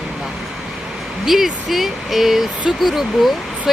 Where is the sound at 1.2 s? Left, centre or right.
Centre.